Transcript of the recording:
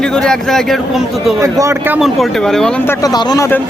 করে এক জায়গায় গিয়ে একটু কম তো দেবো। গড় কেমন পড়তে পারে বলেন তো, একটা ধারণা দেন।